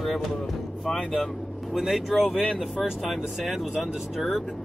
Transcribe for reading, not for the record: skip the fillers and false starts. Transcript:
We were able to find them. When they drove in the first time, the sand was undisturbed.